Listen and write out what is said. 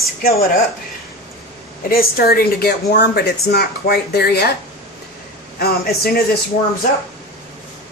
Skillet up. It is starting to get warm, but it's not quite there yet. As soon as this warms up,